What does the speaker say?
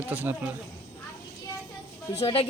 করতেছেন আপনারা? বিষয়টা।